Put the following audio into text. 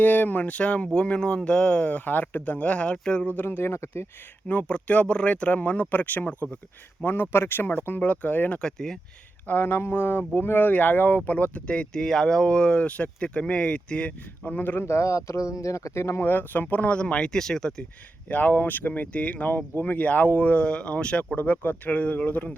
ಮನುಷ್ಯ ಭೂಮಿನೂ ಒಂದು ಹಾರ್ಟ್ ಇದ್ದಂಗೆ. ಹಾರ್ಟ್ ಇರೋದ್ರಿಂದ ಏನಾಕತಿ, ನೀವು ಪ್ರತಿಯೊಬ್ಬರು ರೈತರ ಮಣ್ಣು ಪರೀಕ್ಷೆ ಮಾಡ್ಕೋಬೇಕು. ಮಣ್ಣು ಪರೀಕ್ಷೆ ಮಾಡ್ಕೊಂಡ್ ಬಳಿಕ ಏನಾಕತಿ, ನಮ್ಮ ಭೂಮಿ ಒಳಗೆ ಯಾವ್ಯಾವ ಫಲವತ್ತತೆ ಐತಿ, ಯಾವ್ಯಾವ ಶಕ್ತಿ ಕಮ್ಮಿ ಐತಿ ಅನ್ನೋದ್ರಿಂದ ಅದ್ರಿಂದ ಏನಾಕತಿ, ನಮ್ಗೆ ಸಂಪೂರ್ಣವಾದ ಮಾಹಿತಿ ಸಿಗ್ತತಿ. ಯಾವ ಅಂಶ ಕಮ್ಮಿ ಐತಿ, ನಾವು ಭೂಮಿಗೆ ಯಾವ ಅಂಶ ಕೊಡಬೇಕು ಅಂತ ಹೇಳಿ ಹೇಳೋದ್ರಿಂದ.